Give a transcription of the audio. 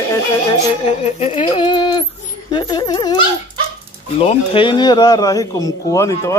Lawm thei ni Rara hi kum kua ni tawh.